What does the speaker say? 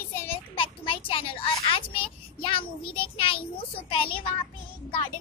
Welcome back to my channel. और आज मैं यहाँ मूवी देखने आई हूँ। सो पहले वहाँ पे एक गार्डन।